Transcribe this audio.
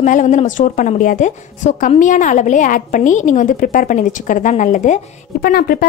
மேலே வந்து நம்ம ஸ்டோர் பண்ண முடியாது. ஸோ கம்மியான அளவுலேயே ஆட் பண்ணி நீங்கள் வந்து ப்ரிப்பேர் பண்ணி வச்சுக்கிறது தான் நல்லது. இப்போ நான் ப்ரிப்பேர்